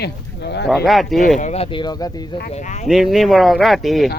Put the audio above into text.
รอกราตรี รอกราตรี รอกราตรี สวย นี่บ่รอกราตรี